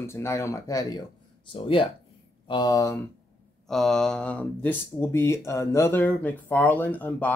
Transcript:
Tonight on my patio. So yeah, this will be another McFarlane unboxing.